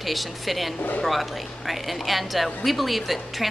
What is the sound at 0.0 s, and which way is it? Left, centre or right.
Speech, centre.